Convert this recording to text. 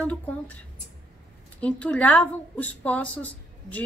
Contra. Entulhavam os poços de